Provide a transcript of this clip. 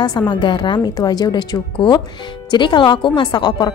sama garam, itu aja udah cukup. Jadi kalau aku masak opor